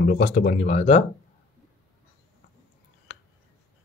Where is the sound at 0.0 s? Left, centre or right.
Left.